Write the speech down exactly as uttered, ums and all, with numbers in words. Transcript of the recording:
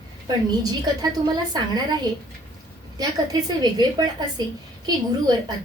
पण मी जी कथा तुम्हाला सांगणार आहे त्या कथेचे वेगळेपण असे की गुरुवर.